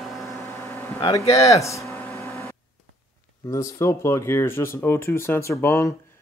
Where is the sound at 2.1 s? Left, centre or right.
Left.